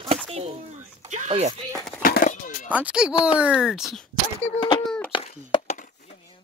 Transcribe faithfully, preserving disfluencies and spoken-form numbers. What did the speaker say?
On skateboards. Oh yeah. On skateboards! On skateboards!